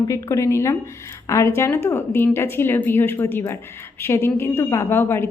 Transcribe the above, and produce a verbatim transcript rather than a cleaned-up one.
Complete করে নিলাম। আর জানো তো, দিনটা ছিল বৃহস্পতিবার, সেদিন কিন্তু বাবাও বাড়িতে।